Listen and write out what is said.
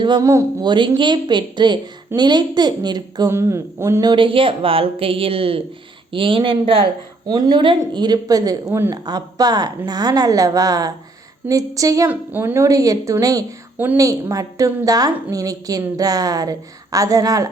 செல்வமும் ஒருங்கே பெற்று நிலைத்து நிற்கும் உன்னுடைய வாழ்க்கையில். ஏனென்றால் உன்னுடன் இருப்பது உன் அப்பா நான் அல்லவா? நிச்சயம் உன்னுடைய துணை உன்னை மட்டும்தான் நினைக்கின்றார். அதனால்.